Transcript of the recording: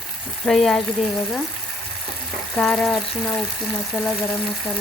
Fry ಆಗಿದೆ ಇವಾಗ. ಖಾರ, ಅರಿಶಿಣ, ಉಪ್ಪು, ಮಸಾಲ, ಗರಂ ಮಸಾಲ.